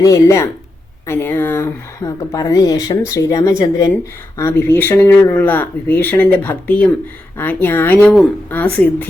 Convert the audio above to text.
അങ്ങനെയെല്ലാം പറഞ്ഞ ശേഷം ശ്രീരാമചന്ദ്രൻ ആ വിഭീഷണനോടുള്ള വിഭീഷണന്റെ ഭക്തിയും ആ ജ്ഞാനവും ആ സിദ്ധി.